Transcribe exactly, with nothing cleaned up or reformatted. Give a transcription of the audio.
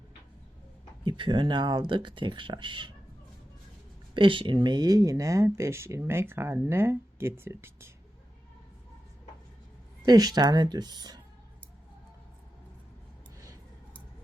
İpi öne aldık tekrar. beş ilmeği yine beş ilmek haline getirdik. beş tane düz.